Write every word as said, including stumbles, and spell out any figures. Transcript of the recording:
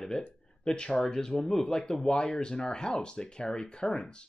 Of it, the charges will move, like the wires in our house that carry currents.